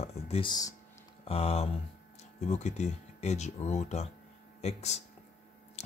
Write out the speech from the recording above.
This Ubiquiti EdgeRouter X.